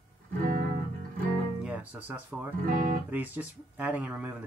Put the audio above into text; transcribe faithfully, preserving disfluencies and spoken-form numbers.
Yeah, so sus four, but he's just adding and removing the